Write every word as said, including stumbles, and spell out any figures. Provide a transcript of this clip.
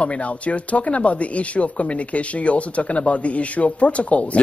Coming out. You're talking about the issue of communication. You're also talking about the issue of protocols.